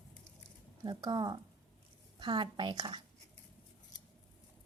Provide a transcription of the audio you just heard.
แล้วก็ พาดไปค่ะ